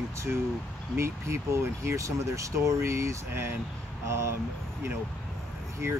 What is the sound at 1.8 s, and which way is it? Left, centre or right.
Speech, right.